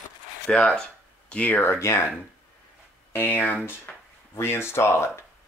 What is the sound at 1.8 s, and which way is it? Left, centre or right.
Speech, left.